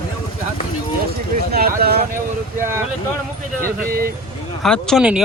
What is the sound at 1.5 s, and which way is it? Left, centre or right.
Speech, right.